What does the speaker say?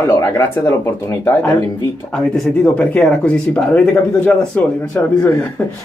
Allora, grazie dell'opportunità e dell'invito. Avete sentito perché era così simpatico? Avete capito già da soli, non c'era bisogno.